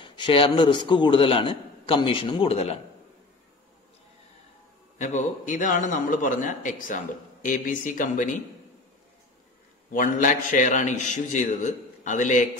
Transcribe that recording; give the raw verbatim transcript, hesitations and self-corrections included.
ഷെയറിന് risk കൂടുതലാണ്, കമ്മീഷനും കൂടുതലാണ്. അപ്പോൾ ഇതാണ് നമ്മൾ പറഞ്ഞ example. A B C company one lakh share ആണ് ഇഷ്യൂ ചെയ്തത്. അതിലെ.